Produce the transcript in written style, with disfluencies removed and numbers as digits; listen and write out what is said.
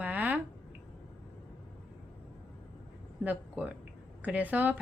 늑골. 그래서.